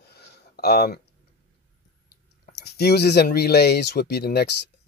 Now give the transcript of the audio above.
Fuses and relays would be the next